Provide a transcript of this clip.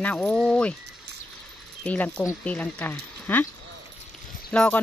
นะโอ้ย ตีลังกงตีลังกาฮะ รอก่อน